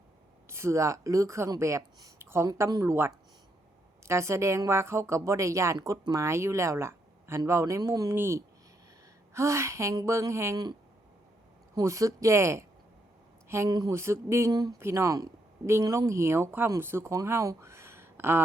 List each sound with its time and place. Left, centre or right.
0.4 s speech: right
2.1 s a sound: right
2.8 s speech: right
8.1 s speech: right
11.8 s speech: right
13.7 s speech: right
13.9 s speech: right
14.5 s speech: right
14.8 s speech: right